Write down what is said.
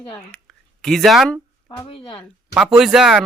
কি জান? পাপুই জান।